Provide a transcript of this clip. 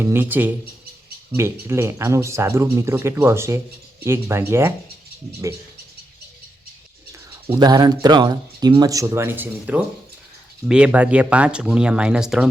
નીચે બે, એટલે આનું સાદુરૂપ મિત્રો કેટલું આવશે? 1/2. ઉદાહરણ 3, કિંમત શોધવાની છે મિત્રો. 2/5 ગુણ્યા -3.